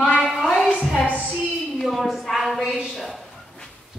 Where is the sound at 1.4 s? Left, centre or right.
Centre.